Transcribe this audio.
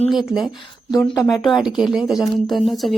घेतले. 2 tomato add केले. त्याच्यानंतर चवी.